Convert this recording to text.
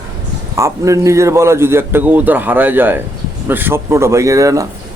আপনার নিজের বেলা যদি একটা কবুতর হারায় যায়, আপনার স্বপ্নটা ভেঙে যায় না?